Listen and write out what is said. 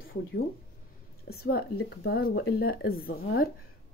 Folio، سواء الكبار والا الصغار.